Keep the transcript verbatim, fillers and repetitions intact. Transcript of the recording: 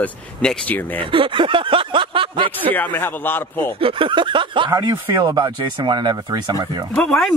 Next year, man. Next year, I'm gonna have a lot of pull. How do you feel about Jason wanting to have a threesome with you? But why?